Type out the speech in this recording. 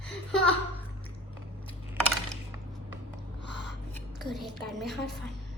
เกิดเหตุการณ์ไม่คาดฝัน